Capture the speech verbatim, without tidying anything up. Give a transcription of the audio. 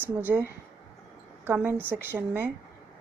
मुझे comment section में।